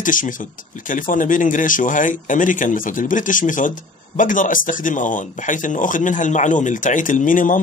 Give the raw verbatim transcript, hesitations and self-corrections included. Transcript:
British method، ال California bearing ratio هاي American method، ال British method بقدر استخدمها هون بحيث انه اخذ منها المعلومة اللي تاعت ال minimum.